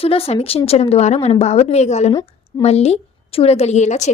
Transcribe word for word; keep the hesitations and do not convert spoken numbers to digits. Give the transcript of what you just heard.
సమీక్షించడం ద్వారా మన భావోద్వేగాలను మళ్ళీ చూడగలిగేలా చేస్తుంది.